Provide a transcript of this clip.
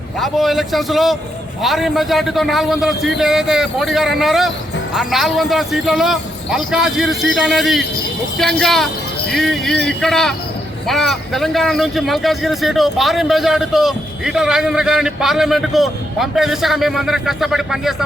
రాబో ఎలక్షన్స్ లో భారీ మెజార్టీతో 400 సీట్లు ఏదైతే మోడీ గారు అన్నారో ఆ 400 సీట్లలో మల్కాజ్గిరి సీట్ అనేది ముఖ్యంగా ఇక్కడ మన తెలంగాణ నుంచి మల్కాజ్గిరి సీటు భారీ మెజార్టీతో ఈటల రాజేందర్ గారిని పార్లమెంటుకు పంపే దిశగా మేమందరం కష్టపడి పనిచేస్తాం.